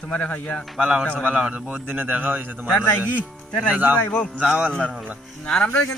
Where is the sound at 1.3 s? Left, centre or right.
Centre.